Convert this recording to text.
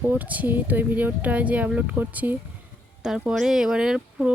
করছি, তো এই ভিডিওটা যে আপলোড করছি, তারপরে এবারের পুরো।